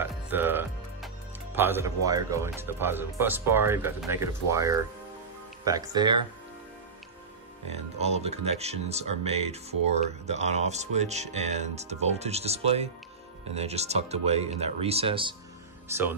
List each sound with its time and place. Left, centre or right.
0.0 s speech: centre
7.7 s speech: centre